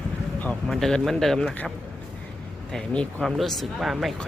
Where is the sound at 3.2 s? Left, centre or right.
Centre.